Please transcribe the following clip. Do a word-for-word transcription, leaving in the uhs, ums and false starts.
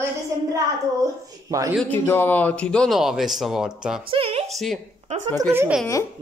Avete sembrato? Ma io ti do, ti do nove stavolta. Sì? Sì. L'ho fatto così bene?